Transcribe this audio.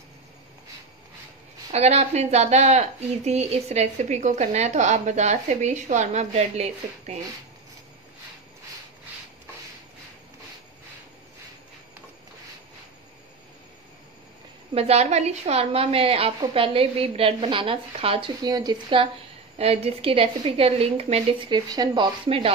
अगर आपने ज़्यादा इजी इस रेसिपी को करना है तो आप बाज़ार से भी शवारमा ब्रेड ले सकते हैं। बाज़ार वाली शवारमा मैं आपको पहले भी ब्रेड बनाना सिखा चुकी हूँ, जिसकी रेसिपी का लिंक मैं डिस्क्रिप्शन बॉक्स में डाल।